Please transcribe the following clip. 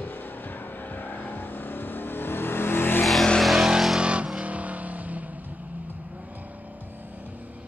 (no speech)